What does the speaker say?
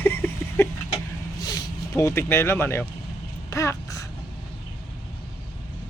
Putik na yung laman eh. Oh. Pak!